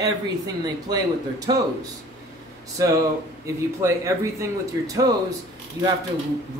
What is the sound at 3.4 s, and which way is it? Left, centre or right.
Speech, centre.